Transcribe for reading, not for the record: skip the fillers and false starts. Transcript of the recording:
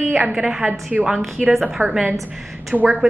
I'm gonna head to Ankita's apartment to work with